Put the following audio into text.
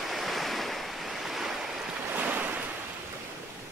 (no speech)